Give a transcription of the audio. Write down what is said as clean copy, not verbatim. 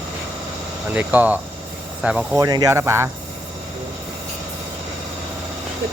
อันนี้ก็ ใส่บางโคนอย่างเดียวนะป๋า